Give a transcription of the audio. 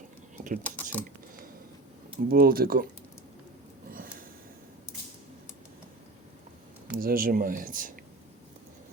Тут цим болтиком зажимається.